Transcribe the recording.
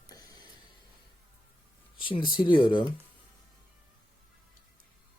Şimdi siliyorum.